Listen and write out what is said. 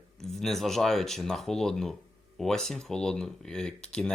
Незважаючи на холодну осінь, холодну кінець.